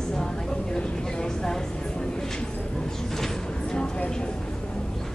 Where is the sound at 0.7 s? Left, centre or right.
Left.